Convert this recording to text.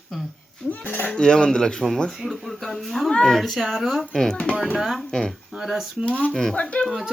ఏముంది లక్ష్మమ్మ? ఉడుకుడుకన్ను, చారు, బొండ, రసము.